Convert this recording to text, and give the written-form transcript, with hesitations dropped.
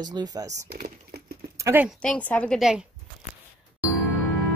Loofahs. Okay, thanks. Have a good day.